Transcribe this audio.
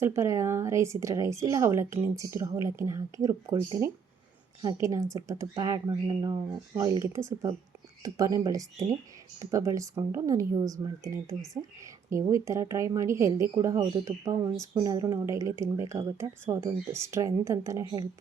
ಸ್ವಲ್ಪ ರೈಸ್ ಇದ್ದರೆ ರೈಸ್, ಇಲ್ಲ ಅವಲಕ್ಕಿ ನೆನೆಸಿಟ್ಟಿರೋ ಅವಲಕ್ಕಿನ ಹಾಕಿ ರುಬ್ಕೊಳ್ತೀನಿ. ಹಾಕಿ ನಾನು ಸ್ವಲ್ಪ ತುಪ್ಪ ಆ್ಯಡ್ ಮಾಡಿ, ನಾನು ಆಯಿಲ್ಗಿಂತ ಸ್ವಲ್ಪ ತುಪ್ಪನೇ ಬಳಸ್ತೀನಿ. ತುಪ್ಪ ಬಳಸ್ಕೊಂಡು ನಾನು ಯೂಸ್ ಮಾಡ್ತೀನಿ ದೋಸೆ. ನೀವು ಈ ಥರ ಟ್ರೈ ಮಾಡಿ, ಹೆಲ್ದಿ ಕೂಡ ಹೌದು. ತುಪ್ಪ ಒಂದು ಸ್ಪೂನ್ ಆದರೂ ನಾವು ಡೈಲಿ ತಿನ್ನಬೇಕಾಗುತ್ತೆ. ಸೊ ಅದೊಂದು ಸ್ಟ್ರೆಂತ್ ಅಂತಲೇ ಹೇಳ್ಬೋದು.